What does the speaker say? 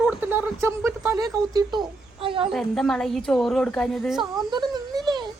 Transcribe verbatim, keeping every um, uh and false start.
കൊടുത്തില്ല, ചെമ്പിന്റെ തലയെ കൗത്തിട്ടു അയാള്. അപ്പൊ എന്താ മള ഈ ചോറ് കൊടുക്കാഞ്ഞത്? സാന്ത്വനം നിന്നില്ലേ?